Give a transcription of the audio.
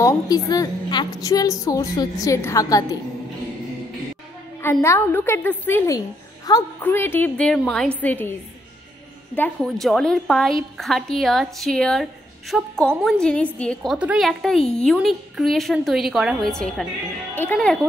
বং পিৎজার actual source হচ্ছে ঢাকাতে। And now look at the ceiling, how creative their mindset is. দেখো, জলের pipe, খাটিয়া, চেয়ার, সব কমন জিনিস দিয়ে কতটাই একটা ইউনিক ক্রিয়েশন তৈরি করা হয়েছে এখানে। এখানে দেখো।